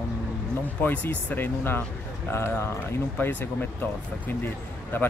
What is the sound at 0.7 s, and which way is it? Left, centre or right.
Speech, left.